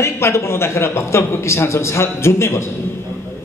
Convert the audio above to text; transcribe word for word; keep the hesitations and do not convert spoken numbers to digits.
हरेक बाटो बनाउँदाखेरि भक्तपुरको किसानहरू सा जुझ्नै पर्छ।